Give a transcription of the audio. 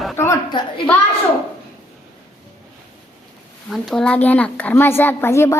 ટમાટર. 1200. મને તો લાગે એના ઘરમાં શાકભાજી.